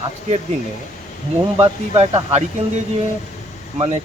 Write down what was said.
আজকের দিনে মোমবাতি বা একটা হারিকেন দিয়ে যে মানে।